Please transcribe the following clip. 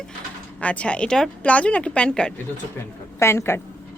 আচ্ছা, এটার প্লাজো নাকি প্যান কার্ড? এটা হচ্ছে pan card. Pan card.